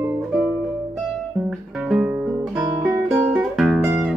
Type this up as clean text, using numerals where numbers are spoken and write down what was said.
(no speech)